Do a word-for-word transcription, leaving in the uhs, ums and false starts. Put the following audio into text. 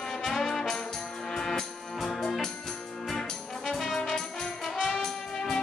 (no speech)